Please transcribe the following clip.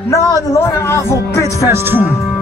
Na een lange avond Pitfest voel.